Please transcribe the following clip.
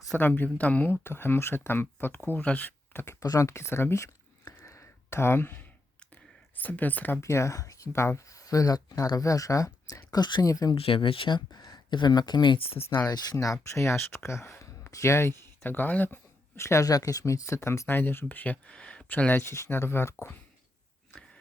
Zrobię w domu, trochę muszę tam podkurzać, takie porządki zrobić, to sobie zrobię chyba wylot na rowerze, tylko jeszcze nie wiem gdzie, wiecie? Nie wiem, jakie miejsce znaleźć na przejażdżkę, gdzie i tego, ale myślę, że jakieś miejsce tam znajdę, żeby się przelecieć na rowerku.